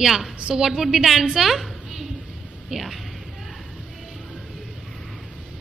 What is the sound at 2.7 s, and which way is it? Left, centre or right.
Speech, centre.